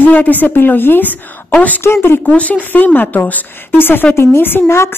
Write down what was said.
Δια της επιλογής ως κεντρικού συνθήματος της εφετινής συνάξεως.